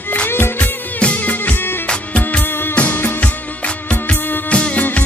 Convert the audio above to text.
(no speech)